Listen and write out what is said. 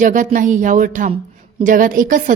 जगात नाही ह्यावर ठाम. जगात एकच.